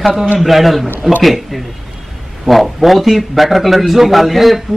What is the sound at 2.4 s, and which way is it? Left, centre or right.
A man's voice, centre.